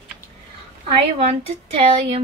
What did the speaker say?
I want to tell you.